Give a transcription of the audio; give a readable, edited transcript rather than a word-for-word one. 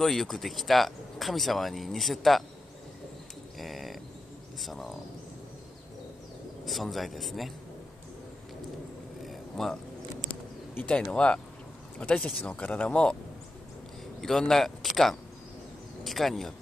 ごいよくできた神様に似せた、その存在ですね。まあ、言いたいのは、私たちの体もいろんな器官によっ